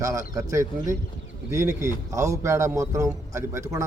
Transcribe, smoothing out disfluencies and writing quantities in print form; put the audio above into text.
చాలా ఖర్చు అవుతుంది. దీనికి ఆవు పేడ మూత్రం అది బతికున్న.